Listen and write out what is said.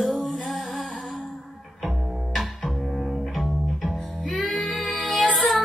Yes.